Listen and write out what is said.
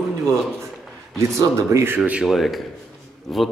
У него лицо добрейшего человека. Вот.